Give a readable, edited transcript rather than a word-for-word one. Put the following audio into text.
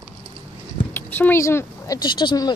For some reason, it just doesn't look